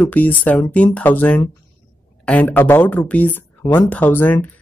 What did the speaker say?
Rupees 17,000 and about rupees 1,000.